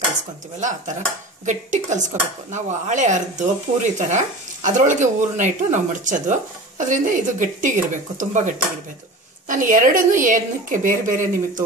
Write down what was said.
ಕಲ್ಸ್ಕೊತೀವಲ್ಲ ಆ ಥರ ಗಟ್ಟಿ ಕಲ್ಸ್ಕೋಬೇಕು. ನಾವು ಹಾಳೆ ಅರ್ದು ಪೂರಿ ಥರ ಅದರೊಳಗೆ ಹೂರ್ಣ ಇಟ್ಟು ನಾವು ಮಡ್ಚೋದು. ಅದರಿಂದ ಇದು ಗಟ್ಟಿಗಿರಬೇಕು, ತುಂಬ ಗಟ್ಟಿಗಿರಬೇಕು. ನಾನು ಎರಡನ್ನೂ ಏನಕ್ಕೆ ಬೇರೆ ಬೇರೆ ನಿಮಗೆ.